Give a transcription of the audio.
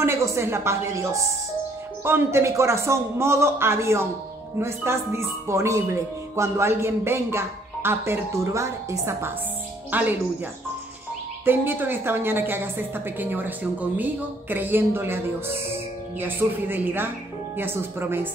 Negocies la paz de Dios. Ponte mi corazón modo avión. No estás disponible cuando alguien venga a perturbar esa paz. Aleluya. Te invito en esta mañana que hagas esta pequeña oración conmigo, creyéndole a Dios y a su fidelidad y a sus promesas.